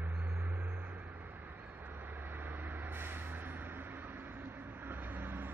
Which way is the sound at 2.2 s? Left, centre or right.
Right.